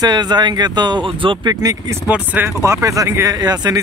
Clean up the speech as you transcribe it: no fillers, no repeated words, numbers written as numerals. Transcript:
से जाएंगे तो जो पिकनिक स्पॉट्स है वहाँ पे जाएंगे। यहाँ से।